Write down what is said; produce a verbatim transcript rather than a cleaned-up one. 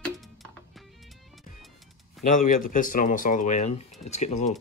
Now that we have the piston almost all the way in, it's getting a little